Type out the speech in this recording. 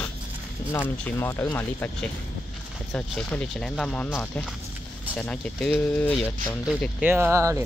Nó mình chỉ mò tới mà đi bắt chế. Cho chế thế thì chỉ lấy ba món nọ thế. Cho nó chỉ từ giờ tốn tu thì tiếc.